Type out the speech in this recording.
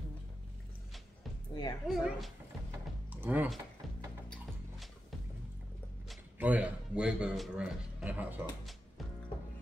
Yeah. So. Yeah. Oh yeah, way better with the ranch and hot sauce.